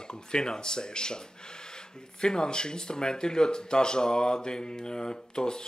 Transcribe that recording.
Finansēšanu. Finanšu instrumenti ir ļoti dažādi. Tos